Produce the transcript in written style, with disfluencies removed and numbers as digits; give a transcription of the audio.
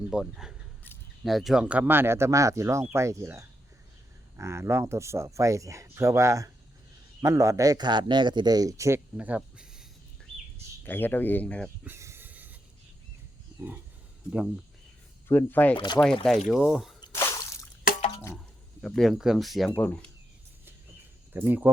บน เนี่ย ช่วงค่ำมาเนี่ยอาตมาสิลองไฟทีละ ลองทดสอบไฟสิ เพื่อว่ามันหลอดใดขาดแน่ก็สิได้เช็คนะครับ ก็เฮ็ดเอาเองนะครับ เรื่องฟืนไฟก็พอเฮ็ดได้อยู่ กับเรื่องเครื่องเสียงพวกนี้ ก็มีความ